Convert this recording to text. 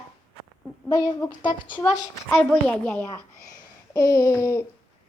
Będziesz mógł tak trzymać? Albo nie, nie, ja.